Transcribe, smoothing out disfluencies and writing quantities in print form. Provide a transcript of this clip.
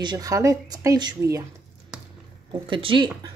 يجي الخليط ثقيل شوية وكتجي.